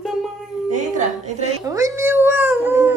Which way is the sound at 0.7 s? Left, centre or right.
Right.